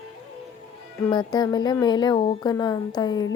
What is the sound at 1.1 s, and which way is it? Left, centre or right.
Speech, centre.